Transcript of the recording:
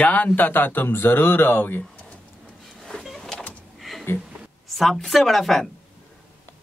जानता था तुम जरूर आओगे। सबसे बड़ा फैन।